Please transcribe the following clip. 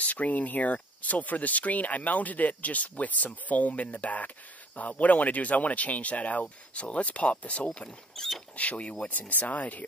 Screen here. So for the screen, I mounted it just with some foam in the back. What I want to do is I want to change that out. So let's pop this open and show you what's inside here.